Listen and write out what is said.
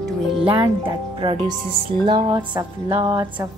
To a land that produces lots of lots of